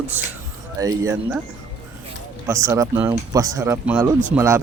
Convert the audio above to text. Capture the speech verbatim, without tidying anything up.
Ayan na. Pasarap na ng pasarap, mga lods. Malapit.